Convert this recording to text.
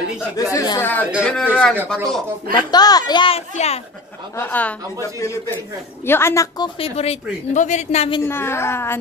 This is General Bato. Bato, yes, yeah. Oo. Yung anak ko, favorite namin na.